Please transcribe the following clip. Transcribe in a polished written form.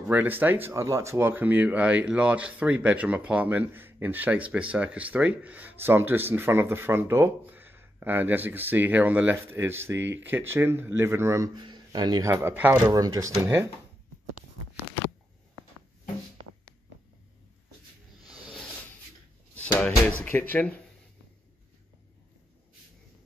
Real Estate. I'd like to welcome you a large three-bedroom apartment in Shakespeare Circus 3. So I'm just in front of the front door, and as you can see here on the left is the kitchen, living room, and you have a powder room just in here. So here's the kitchen.